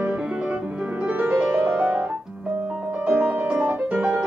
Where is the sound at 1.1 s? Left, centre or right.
Right.